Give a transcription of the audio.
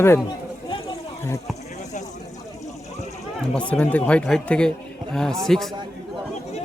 7, number 7 থেকে white, white থেকে 6।